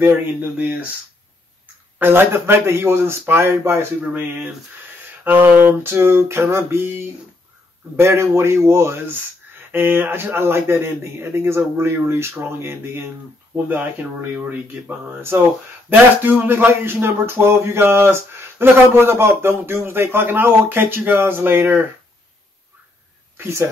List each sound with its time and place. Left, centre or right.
0.0 s speech: right
2.0 s a man's voice: right
23.3 s speech: right